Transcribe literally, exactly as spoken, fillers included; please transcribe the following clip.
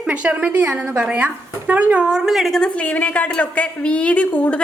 Measurement ഞാനൊന്ന് പറയാം. നമ്മൾ നോർമൽ എടുക്കുന്ന സ്ലീവിനെക്കാട്ടിലൊക്കെ വീതി കൂടുതൽ.